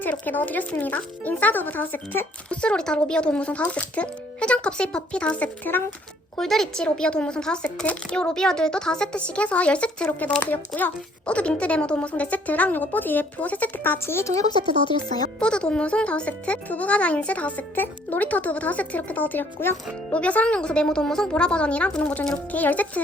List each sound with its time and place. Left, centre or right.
0.1 s a child's voice: left
2.6 s a child's voice: centre
5.7 s speech: left
6.3 s a child's voice: centre; by 14.0 s left
14.0 s a woman's voice: left
15.4 s a child's voice: centre; by 19.7 s left
20.1 s a child's voice: left